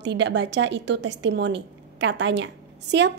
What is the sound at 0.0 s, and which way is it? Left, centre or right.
A woman's voice, right.